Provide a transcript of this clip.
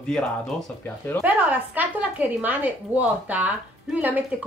Di rado, sappiatelo. Però la scatola che rimane vuota, lui la mette.